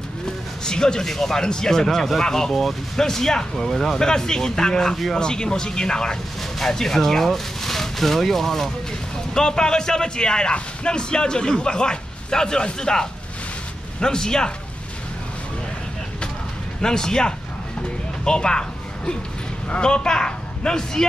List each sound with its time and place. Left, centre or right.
0.7 s speech: centre
9.3 s a man's voice: centre
16.8 s a man's voice: centre